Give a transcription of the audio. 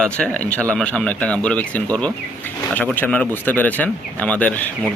আছে। ইনশাল্লাহ আমরা সামনে একটা গামবোরো ভ্যাকসিন করব। আশা করছি আপনারা বুঝতে পেরেছেন আমাদের।